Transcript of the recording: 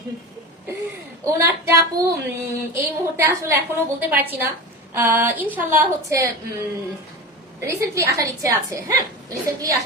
ওনারটা আপু এই মুহূর্তে আসলে এখনো বলতে পারছি না। ইনশাল্লাহ হচ্ছে রিসেন্টলি আসার ইচ্ছে আছে, হ্যাঁ, রিসেন্টলি।